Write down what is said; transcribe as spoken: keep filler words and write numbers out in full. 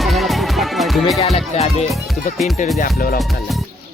तुम्हें क्या लगता है? अभी तू फक्त इंटरव्ह्यू दे, आपल्या व्लॉग चाललाय.